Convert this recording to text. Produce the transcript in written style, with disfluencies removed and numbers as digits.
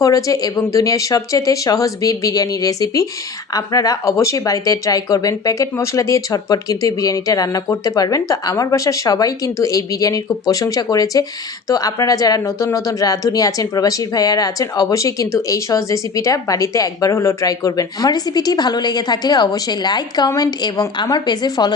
খরচে এবং দুনিয়ার সবচেয়ে সহজ বিফ বিরিয়ানি রেসিপি। আপনারা অবশ্যই বাড়িতে ট্রাই করবেন। প্যাকেট মশলা দিয়ে ঝটপট কিন্তু এই বিরিয়ানিটা রান্না করতে পারবেন। তো আমার বাসার সবাই কিন্তু এই বিরিয়ানির খুব প্রশংসা করেছে। তো আপনারা যারা নতুন নতুন রাঁধুনি আছেন, প্রবাসী ভাইয়ারা আছেন, অবশ্যই কিন্তু এই সহজ রেসিপিটা বাড়িতে একবার হলেও ট্রাই করবেন। আমার রেসিপিটি ভালো লেগে থাকলে অবশ্যই লাইক, কমেন্ট এবং আমার পেজে ফলো।